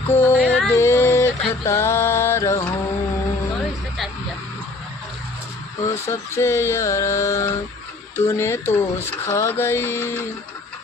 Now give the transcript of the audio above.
को देखता रहूं। ओ सबसे यारा तूने तो खा गई।